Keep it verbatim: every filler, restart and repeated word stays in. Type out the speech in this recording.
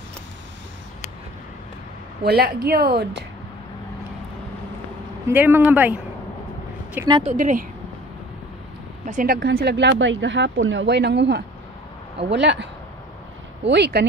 Wala gyud. Hindi mga bay. Check nato dire. Basin daghan sila glabay gahapon nga way nanguha. Ah, wala. Uy, kani.